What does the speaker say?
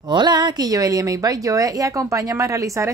Hola, aquí Joely Made by Joe y acompáñame a realizar